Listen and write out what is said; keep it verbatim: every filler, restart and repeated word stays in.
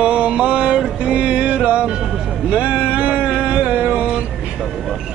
Μάρτυρα νέον.